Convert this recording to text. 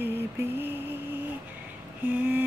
Baby.